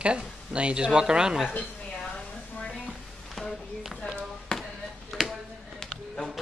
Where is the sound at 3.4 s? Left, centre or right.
Centre.